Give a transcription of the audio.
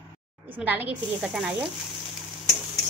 इसमें डालेंगे फिर ये कच्चा नारियल।